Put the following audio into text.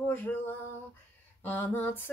Жила, а на.